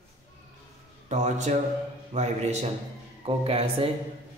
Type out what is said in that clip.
Torch vibration को कैसे।